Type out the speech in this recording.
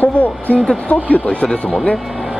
ほぼ近鉄特急と一緒ですもんね。